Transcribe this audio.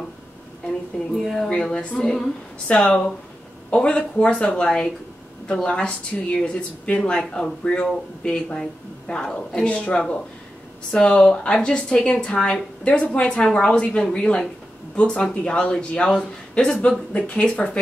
Anything realistic. So over the course of like the last 2 years, it's been like a real big like battle and struggle. So I've just taken time. There's a point in time where I was even reading like books on theology. There's this book, The Case for